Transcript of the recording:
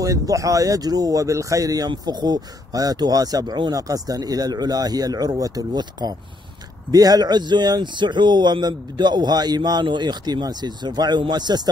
الضحى يجلو وبالخير ينفخ، غايتها 70 قصدا إلى العلا هي العروة الوثقى، بها العز ينسح ومبدأها إيمان اختمان. مؤسسة.